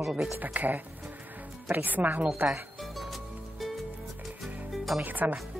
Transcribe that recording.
Môžu byť také prismahnuté. To my chceme.